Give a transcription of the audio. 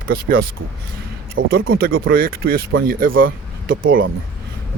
Z piasku. Autorką tego projektu jest pani Ewa Topolan.